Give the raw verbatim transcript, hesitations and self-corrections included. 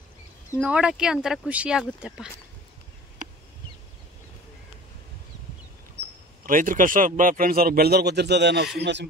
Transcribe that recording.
ನೋಡಕ್ಕೆ ಒಂಥರ ಖುಷಿ ಆಗುತ್ತೆಪ್ಪ. ರೈತರ ಕಷ್ಟ ಫ್ರೆಂಡ್ಸ್, ಅವ್ರಿಗೆ ಬೆಳೆದವ್ರಿಗೆ ಗೊತ್ತಿರ್ತದೆ. ನಾವು ಸುಮ್ಮನೆ ಸುಮ್ಮನೆ.